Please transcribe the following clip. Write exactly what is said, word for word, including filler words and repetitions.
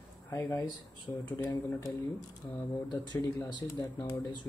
Hi guys, so today I'm gonna tell you uh, about the three D glasses that nowadays.